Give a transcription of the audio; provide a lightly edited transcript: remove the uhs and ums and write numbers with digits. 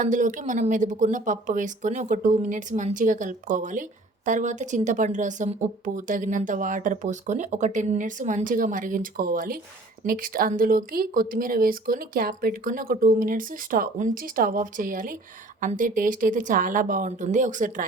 అందులోకి మనం మెదుపుకున్న పప్పు వేసుకొని ఒక 2 మినిట్స్ మంచిగా కలుపుకోవాలి. తర్వాత చింతపండు రసం, ఉప్పు, తగినంత వాటర్ పోసుకొని ఒక 10 మినిట్స్ మంచిగా మరిగించుకోవాలి. నెక్స్ట్ అందులోకి కొత్తిమీర వేసుకొని క్యాప్ పెట్టుకొని ఒక 2 మినిట్స్ ఉంచి స్టవ్ ఆఫ్ చేయాలి. అంతే, టేస్ట్ అయితే చాలా బాగుంటుంది. ఒకసారి ట్రై.